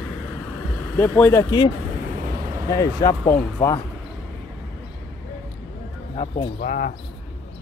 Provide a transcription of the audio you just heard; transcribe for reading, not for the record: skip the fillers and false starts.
Depois daqui é Japonvar. Japonvar.